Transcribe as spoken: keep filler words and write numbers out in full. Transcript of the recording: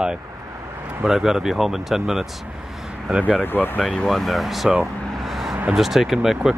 But I've got to be home in ten minutes, and I've got to go up ninety-one there. So I'm just taking my quick